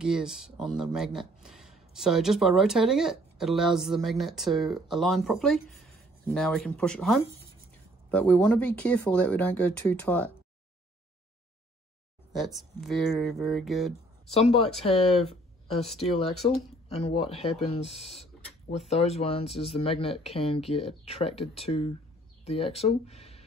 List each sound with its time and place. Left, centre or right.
0.0 s speech: centre
12.4 s speech: centre
14.3 s speech: centre
15.1 s speech: centre
16.2 s speech: centre